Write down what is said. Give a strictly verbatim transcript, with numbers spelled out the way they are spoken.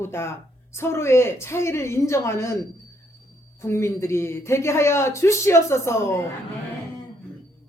보다 서로의 차이를 인정하는 국민들이 되게 하여 주시옵소서. 아멘.